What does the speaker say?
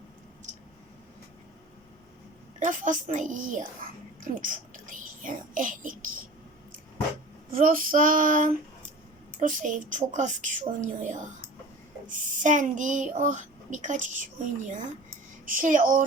Raf aslında iyi ya. Ama çok da değil yani ehlik. Rosa'yı çok az kişi oynuyor ya. Sandy oh birkaç kişi oynuyor. Şöyle.